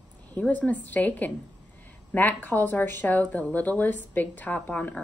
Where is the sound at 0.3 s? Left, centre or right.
Left.